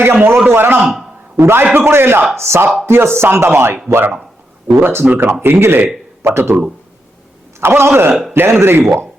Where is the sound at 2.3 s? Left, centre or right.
Right.